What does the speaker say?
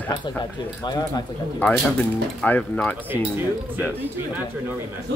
Acts like that too. My arm acts like that too. I have not seen this. Rematch or no rematch?